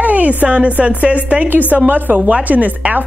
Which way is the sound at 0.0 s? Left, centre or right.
Right.